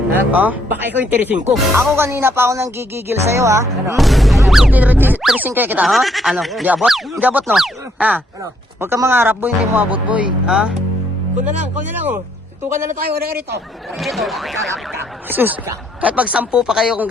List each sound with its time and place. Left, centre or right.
0.1 s speech: centre
3.9 s speech: centre
12.6 s speech: centre
14.0 s speech: centre